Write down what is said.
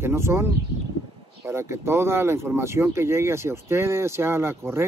Que no son, para que toda la información que llegue hacia ustedes sea la correcta.